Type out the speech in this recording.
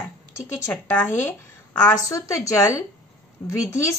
ठीक है, छठा है आसुत जल विधि।